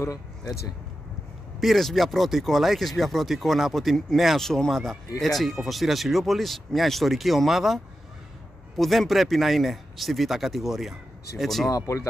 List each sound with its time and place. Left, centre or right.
0.0 s speech: left
1.6 s speech: centre
11.7 s speech: left